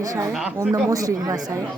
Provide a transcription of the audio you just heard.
ఓం నమో శ్రీనివాసాయ.